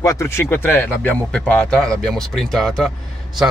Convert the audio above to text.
453 l'abbiamo pepata, l'abbiamo sprintata.